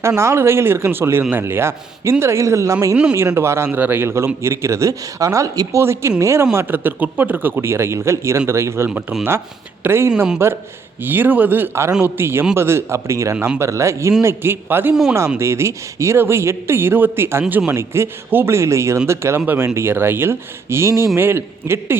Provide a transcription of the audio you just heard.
நான் 4 ரயில் இருக்குன்னு சொல்லியிருந்தேன் இல்லையா? இந்த ரயில்கள் இல்லாமல் இன்னும் 2 வாராந்திர ரயில்களும் இருக்கிறது. ஆனால் இப்போதைக்கு நேர மாற்றத்திற்கு உட்பட்டிருக்கக்கூடிய ரயில்கள் 2 ரயில்கள் மட்டும்தான். ட்ரெயின் நம்பர் 20680 அப்படிங்கிற நம்பரில் இன்னைக்கு 13ஆம் தேதி இரவு 8:25 மணிக்கு ஹூப்ளியில் இருந்து கிளம்ப வேண்டிய ரயில் இனிமேல் 8.